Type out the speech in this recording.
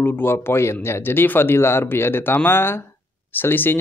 poin ya. Jadi Fadila Arbi Aditama selisihnya